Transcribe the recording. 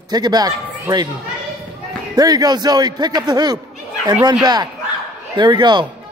Take it back, Braden. There you go, Zoe. Pick up the hoop and run back. There we go.